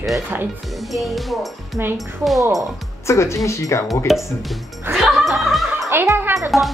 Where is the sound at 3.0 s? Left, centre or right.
Left.